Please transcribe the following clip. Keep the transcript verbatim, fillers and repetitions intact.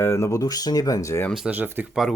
No bo dłuższy nie będzie. Ja myślę, że w tych paru